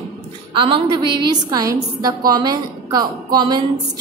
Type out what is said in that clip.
Among the various kinds, the commonest